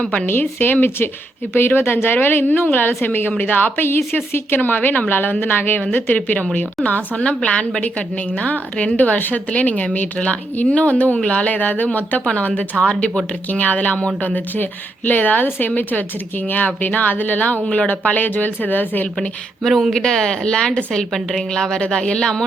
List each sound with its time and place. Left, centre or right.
0.0 s speech: centre
0.3 s a woman's voice: left
12.2 s a woman's voice: left
19.9 s a woman's voice: centre